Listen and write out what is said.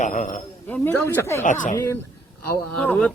हां हां. जाऊ शकता. अच्छा. मी आडवत.